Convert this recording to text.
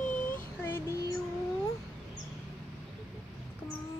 Lady Yu.